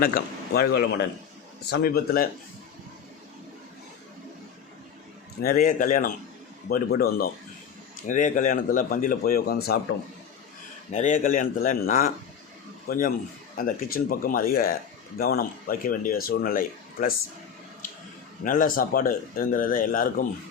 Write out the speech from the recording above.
வணக்கம், வாழ்க வளமுடன். சமீபத்தில் நிறைய கல்யாணம் போயிட்டு போயிட்டு வந்தோம். நிறைய கல்யாணத்தில் பந்தியில் போய் உட்காந்து சாப்பிட்டோம். நிறைய கல்யாணத்தில் நான் கொஞ்சம் அந்த கிச்சன் பக்கம் அதிக கவனம் வைக்க வேண்டிய சூழ்நிலை. ப்ளஸ் நல்ல சாப்பாடுங்கிறத எல்லாருக்கும்.